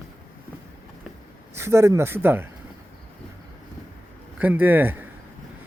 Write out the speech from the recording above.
수달입니다. 수달. 근데